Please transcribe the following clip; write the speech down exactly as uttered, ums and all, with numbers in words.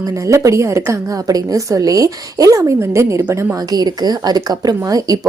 நல்லபடியா இருக்காங்க அப்படின்னு சொல்லி எல்லாமே வந்து நிரூபணமாகி இருக்கு. அதுக்கப்புறமா இப்போ.